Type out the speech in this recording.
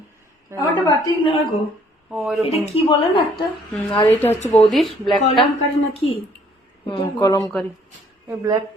আমারটা বাটিক নয় গো। ও, এরকম। এটা কি বলে না একটা? আর এটা হচ্ছে বৌদির ব্ল্যাকটা। কলমকারি না কি? কলমকারি। এই ব্ল্যাক।